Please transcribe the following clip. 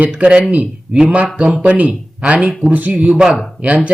शेतकऱ्यांनी विमा कंपनी आणि कृषी विभाग यांच्या.